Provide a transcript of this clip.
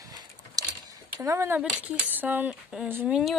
Te nowe nabytki są, wymieniłem.